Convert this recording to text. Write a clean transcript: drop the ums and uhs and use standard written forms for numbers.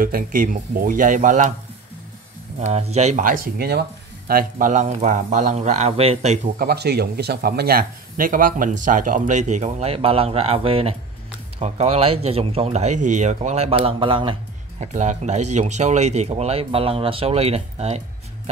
Được tặng kèm một bộ dây ba lăng, dây bãi xịn cái nha bác. Đây, ba lăng và ba lăng ra AV tùy thuộc các bác sử dụng cái sản phẩm ở nhà. Nếu các bác mình xài cho âm ly thì các bác lấy ba lăng ra AV này, còn các bác lấy cho dùng cho đẩy thì các bác lấy ba lăng ba lăng này, hoặc là đẩy sử dụng 6 ly thì các bác lấy ba lăng ra 6 ly này. Đấy.